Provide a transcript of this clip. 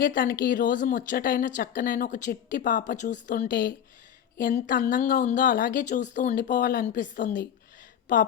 తనకి ఈరోజు ముచ్చటైన చక్కనైన ఒక చిట్టి పాప చూస్తుంటే ఎంత అందంగా ఉందో అలాగే చూస్తూ ఉండిపోవాలనిపిస్తుంది. పాప.